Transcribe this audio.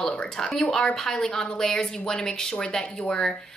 Over tuck. When you are piling on the layers, you want to make sure that your